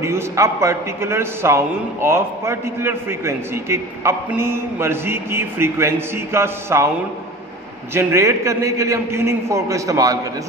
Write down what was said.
Produce a particular sound of particular frequency, कि अपनी मर्जी की फ्रीक्वेंसी का साउंड जनरेट करने के लिए हम ट्यूनिंग फोर्क का इस्तेमाल करते हैं।